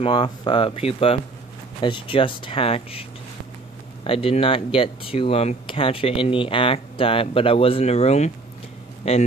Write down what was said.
Moth pupa has just hatched. I did not get to catch it in the act, but I was in the room, and